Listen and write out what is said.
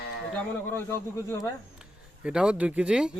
এটা মনে করো এটাও 2 কেজি হবে। এটাও 2 কেজি।